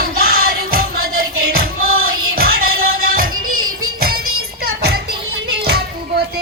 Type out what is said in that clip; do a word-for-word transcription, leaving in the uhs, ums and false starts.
బంగారు బొమ్మ దొరికెనమ్మో ఈ వాడలోన. పగిడి బిందె తీసుక పడతి నీళ్ళకు పోతే.